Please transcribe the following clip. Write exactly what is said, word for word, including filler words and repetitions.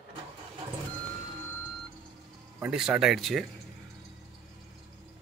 வண்டி ஸ்டார்ட் ஆகிடுச்சு.